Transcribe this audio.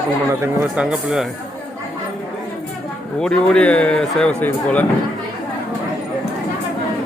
பண்ணாதீங்க. தங்க பிள்ளை ஓடி ஓடி சேவை செய்யுது போல்.